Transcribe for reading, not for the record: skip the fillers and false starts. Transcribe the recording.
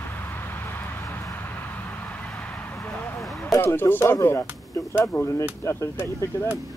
Took several. Took several, and I said, take your pick of them.